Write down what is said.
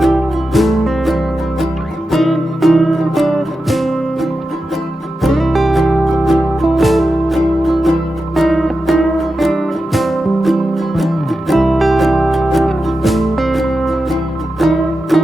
(no speech)